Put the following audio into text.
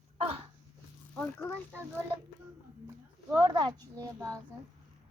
Ah. Arkadaşlar böyle zor da açılıyor bazen.